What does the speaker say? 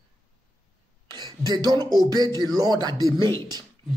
They don't obey the law that they made.